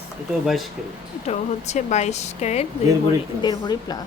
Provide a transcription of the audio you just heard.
এটাও 22 ক্যারেট। এটাও হচ্ছে 22 ক্যারেট, দেড় ভরি plus। 1.5 ভরি প্লাস।